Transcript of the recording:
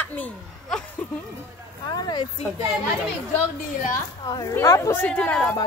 Me. Alright, see there. That big drug dealer. I put it in that bag.